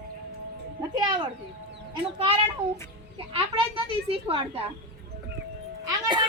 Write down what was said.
નથી આવડતી. એનું કારણ શું? કે આપણે જ નથી શીખવાડતા. આંગણવાડી.